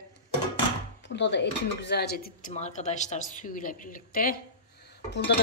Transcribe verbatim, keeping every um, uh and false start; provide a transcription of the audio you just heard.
Burada da etimi güzelce diptim arkadaşlar suyuyla birlikte. Burada da